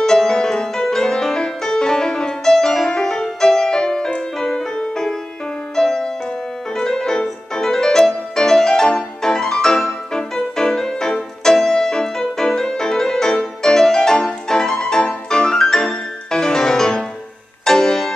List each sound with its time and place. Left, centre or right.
0.0 s music: centre